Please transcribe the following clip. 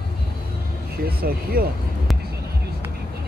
Achei essa aqui, ó.